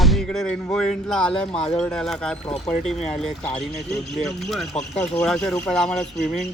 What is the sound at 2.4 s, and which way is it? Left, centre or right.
Speech, left.